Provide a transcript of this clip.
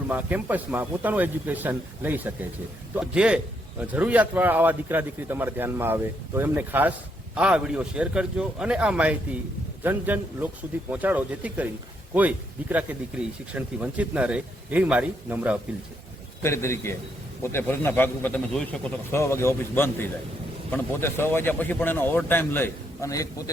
કેમ્પસમાં પોતાનું એજ્યુકેશન લઈ શકે છે. તો જે જરૂરિયાતવાળા આવા દીકરા દીકરી તમારા ધ્યાનમાં આવે તો એમને ખાસ આ વિડીયો શેર કરજો અને આ માહિતી જન જન લોક સુધી પહોંચાડો, જેથી કરીને કોઈ દીકરા કે દીકરી શિક્ષણથી વંચિત ન રહે એવી મારી નમ્ર અપીલ છે. અધિકારી તરીકે પોતે ફરજના ભાગરૂપે તમે જોઈ શકો છો કે 6 વાગે ઓફિસ બંધ થઈ જાય, પણ પોતે 6 વાગ્યા પછી પણ એનો ઓવર ટાઈમ લઈ અને એક પોતે.